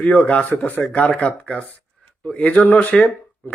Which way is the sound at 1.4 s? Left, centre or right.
Centre.